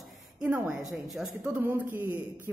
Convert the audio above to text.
E não é, gente. Eu acho que todo mundo que